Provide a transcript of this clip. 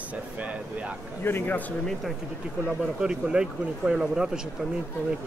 F2H. Io ringrazio ovviamente anche tutti i collaboratori, i colleghi con i quali ho lavorato certamente nel